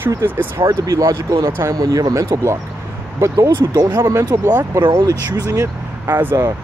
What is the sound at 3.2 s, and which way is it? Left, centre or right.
Speech, right.